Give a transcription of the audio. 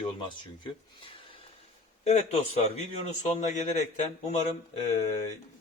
Olmaz çünkü. Evet dostlar, videonun sonuna gelerekten umarım.